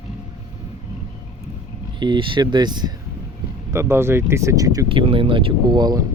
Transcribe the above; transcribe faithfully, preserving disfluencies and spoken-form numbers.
І ще десь, та навіть і тисячу тюків не натюкували.